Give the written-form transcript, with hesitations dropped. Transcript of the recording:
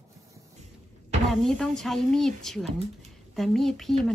แบบนี้ต้องใช้มีดเฉือน แต่มีดพี่มัน